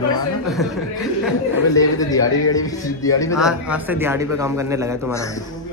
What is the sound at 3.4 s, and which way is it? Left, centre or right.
A man's voice, centre.